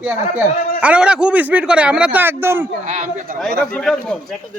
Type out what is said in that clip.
আরে ওরা খুব স্পিড করে, আমরা তো একদম।